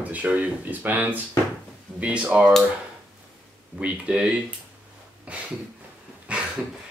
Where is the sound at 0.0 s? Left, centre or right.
Right.